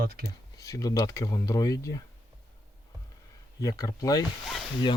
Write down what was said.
Всі додатки в Android. Є CarPlay, є.